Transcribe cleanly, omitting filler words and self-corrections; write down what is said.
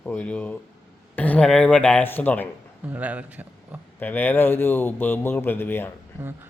ഒരു Pereira direction തുടങ്ങി. Direction. Pereira ഒരു ബഹുമുഖ പ്രതിഭയാണ്.